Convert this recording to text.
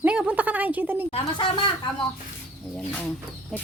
Ning, punta ka na kay Chita, Ning. Sama-sama, kamo. Ayan, oh. May